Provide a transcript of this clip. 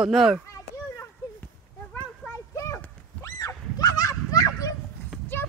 No. You the wrong place too. Get that back, you stupid.